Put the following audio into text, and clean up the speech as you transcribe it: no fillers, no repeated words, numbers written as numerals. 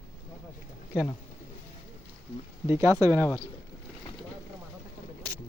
কেন? দিকে আসবেন আবার।